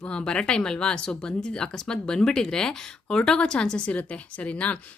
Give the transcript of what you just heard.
ಬರೋ ಟೈಮ್ ಅಲ್ವಾ, ಸೊ ಬಂದಿದ್ದು ಅಕಸ್ಮಾತ್ ಬಂದುಬಿಟ್ಟಿದ್ರೆ ಹೊರಟೋಗೋ ಚಾನ್ಸಸ್ ಇರುತ್ತೆ, ಸರಿನಾ?